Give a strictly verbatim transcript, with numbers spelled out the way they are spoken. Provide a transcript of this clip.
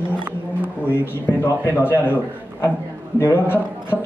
过去，变大变大声就好，啊，了了较较。